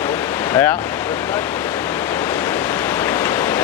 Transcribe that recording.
Yeah.